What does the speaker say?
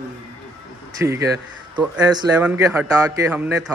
ठीक है, तो S11 के हटा के हमने।